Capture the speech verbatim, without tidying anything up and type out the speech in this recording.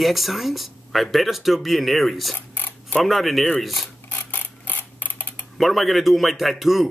Signs? I better still be an Aries. If I'm not an Aries, what am I gonna do with my tattoo?